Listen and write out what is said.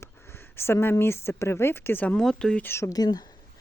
Саме місце прививки замотують, щоб він.